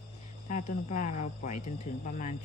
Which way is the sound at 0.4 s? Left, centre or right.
Left.